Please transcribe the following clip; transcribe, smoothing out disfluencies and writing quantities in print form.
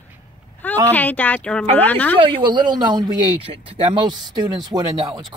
Okay, Dr. Romano. I want to show you a little known reagent that most students wouldn't know. It's